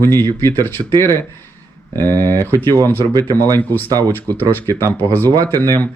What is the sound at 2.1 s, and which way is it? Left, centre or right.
Speech, right.